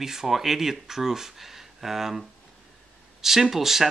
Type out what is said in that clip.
Before idiot-proof simple setup.